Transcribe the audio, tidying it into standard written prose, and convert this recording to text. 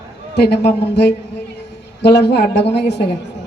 তাই না মামুন ভাই? গলার আড্ডা কমে গেছে গা।